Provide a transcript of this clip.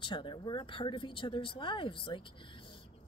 Each other. We're a part of each other's lives. Like,